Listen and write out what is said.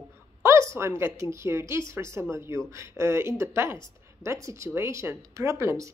Also, I'm getting here this for some of you. In the past, bad situation, problems.